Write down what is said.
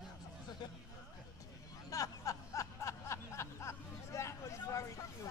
That was very cute.